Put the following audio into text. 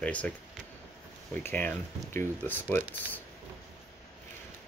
Basic. We can do the splits.